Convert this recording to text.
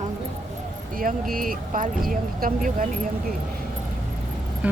Iyang gi kambyo gani iyang gi.